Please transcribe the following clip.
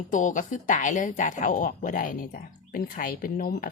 โตก็คือตายเลยจ้ะถ้าเอาออกบ่ได้เนี่ยจ้ะเป็นไข่เป็นนม